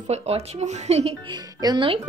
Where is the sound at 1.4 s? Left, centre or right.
Right.